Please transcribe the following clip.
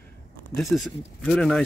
This is very nice.